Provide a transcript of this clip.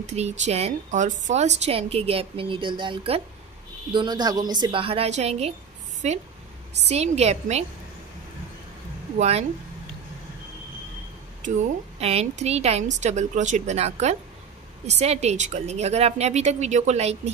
3 चैन और फर्स्ट चैन के गैप में नीडल डालकर दोनों धागों में से बाहर आ जाएंगे। फिर सेम गैप में 1 2 and 3 times double crochet बनाकर इसे अटैच कर लेंगे। अगर आपने अभी तक वीडियो को लाइक नहीं